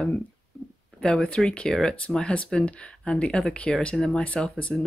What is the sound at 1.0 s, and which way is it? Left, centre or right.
Speech, centre.